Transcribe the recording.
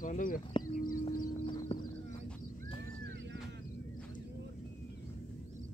बंद हो गया।